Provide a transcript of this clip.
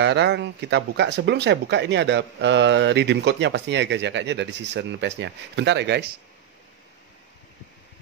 Sekarang kita buka. Sebelum saya buka, ini ada redeem code-nya pastinya ya guys ya. Kayaknya dari season pass-nya. Bentar ya guys.